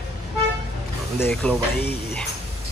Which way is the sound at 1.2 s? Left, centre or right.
Centre.